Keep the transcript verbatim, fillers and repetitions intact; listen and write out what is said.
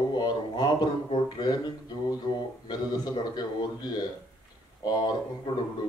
और वहाँ पर उनको ट्रेनिंग दूँ जो मेरे जैसे लड़के और भी है और उनको।